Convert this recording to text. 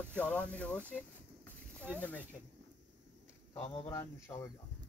پیاله میره وسی یه نمی‌کنی تا ما برن نوشابه بیان.